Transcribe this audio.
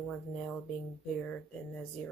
One's nail being bigger than the 0.